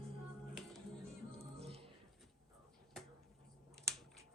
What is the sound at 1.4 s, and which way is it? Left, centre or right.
Music, centre.